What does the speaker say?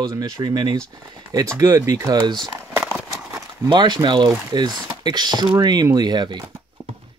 And Mystery Minis. It's good because Marshmallow is extremely heavy.